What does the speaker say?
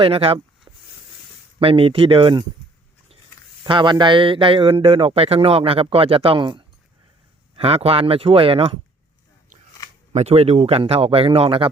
นะครับ ไม่มีที่เดิน ถ้าวันใดได้เดินออกไปข้างนอกนะครับ ก็จะต้องหาควานมาช่วยอะเนาะ มาช่วยดูกันถ้าออกไปข้างนอกนะครับ